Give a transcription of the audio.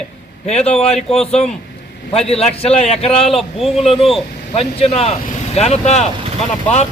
పేదవారి కోసం 10 లక్షల ఎకరాల భూములను పంచిన ఘనత మన భారత.